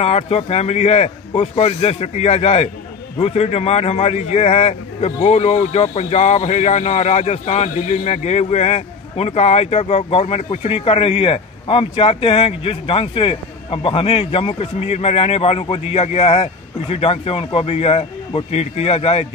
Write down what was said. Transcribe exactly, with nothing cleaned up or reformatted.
आठ सौ फैमिली है, उसको रजिस्टर किया जाए। दूसरी डिमांड हमारी ये है कि वो लोग जो पंजाब, हरियाणा, राजस्थान, दिल्ली में गए हुए हैं, उनका आज तक गवर्नमेंट कुछ नहीं कर रही है। हम चाहते हैं कि जिस ढंग से अब हमें जम्मू कश्मीर में रहने वालों को दिया गया है, उसी ढंग से उनको भी है वो ट्रीट किया जाए।